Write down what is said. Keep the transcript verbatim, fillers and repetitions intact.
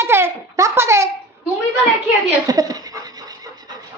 ধাপ্পা দে। তুমি তো দেখিয়ে দিয়েছো।